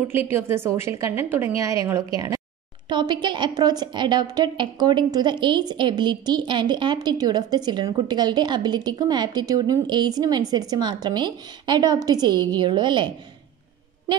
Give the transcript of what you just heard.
Utility of the social content തുടങ്ങിയ കാര്യങ്ങളൊക്കെയാണ്. Topical approach adopted according to the age, ability and aptitude of the children. കുട്ടികളുടെ അബിലിറ്റിക്കും ആപ്റ്റിറ്റ്യൂഡിനും ഏജിനും അനുസരിച്ച് മാത്രമേ adopt ചെയ്യുകയുള്ളൂ, അല്ലേ?